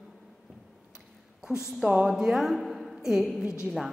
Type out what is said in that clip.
Custodia e vigilanza.